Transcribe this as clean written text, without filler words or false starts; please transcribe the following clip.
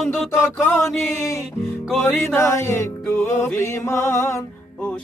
বন্ধু তখনই করি নাই একটু অভিমান। ও।